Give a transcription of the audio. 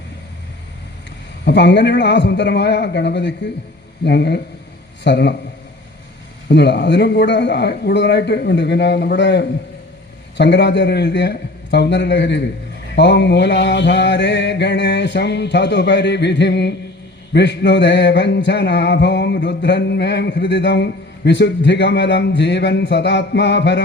അപ്പം അങ്ങനെയുള്ള ആ സുന്ദരമായ ഗണപതിക്ക് ഞങ്ങൾ ശരണം എന്നുള്ള അതിലും കൂടെ കൂടുതലായിട്ട് ഉണ്ട്. പിന്നെ നമ്മുടെ ശങ്കരാചാര്യ എഴുതിയ സൗന്ദര്യലഹരിയിൽ ഓം മൂലാധാരേ ഗണേശം തതുപരിവിധിം വിഷ്ണുദേവഞ്ചനാഭോം രുദ്രന്മേം ഹൃദിതം വിശുദ്ധികമലം ജീവൻ സദാത്മാഭരം.